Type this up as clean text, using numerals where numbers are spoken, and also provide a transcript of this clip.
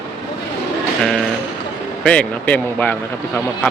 แป้งนะแป้งบางๆนะครับ ที่เขามาพับ